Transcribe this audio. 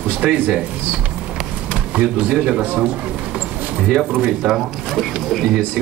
Os três R's: reduzir a geração, reaproveitar e reciclar.